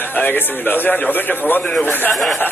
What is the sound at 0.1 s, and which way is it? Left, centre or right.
A man's voice, left.